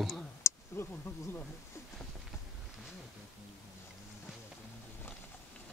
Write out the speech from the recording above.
Telefonem zoznam.